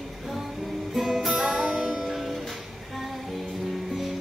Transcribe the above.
คนเข้าไป ใคร